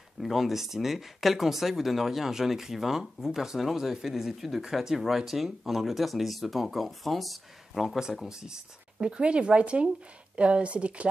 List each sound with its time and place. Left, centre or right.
0.2 s speech: centre
8.3 s speech: centre